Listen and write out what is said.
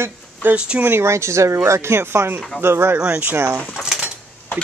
There's too many wrenches everywhere. I can't find the right wrench now.